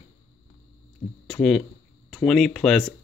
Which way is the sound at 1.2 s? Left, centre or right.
Centre.